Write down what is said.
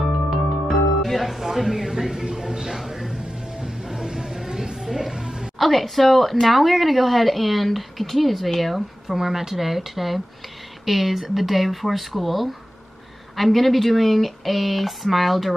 Okay, so now we're gonna go ahead and continue this video from where I'm at today. Today is the day before school. I'm gonna be doing a Smile.